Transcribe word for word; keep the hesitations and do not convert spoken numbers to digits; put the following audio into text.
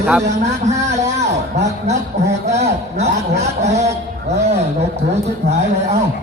ครับ เหลืองนับห้าแล้ว บักนับหกแล้วนับหก นับหก เออหลบถูชิบหายเลยเอ้า